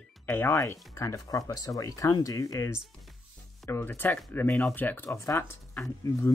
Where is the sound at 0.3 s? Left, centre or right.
Centre.